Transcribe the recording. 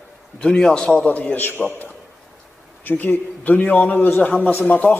Dunyo saodatiga erishib qolibdi. Chunki dunyoni o'zi hammasi matoh.